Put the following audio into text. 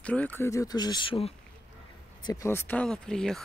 Стройка идет уже, шум. Тепло стало, приехали.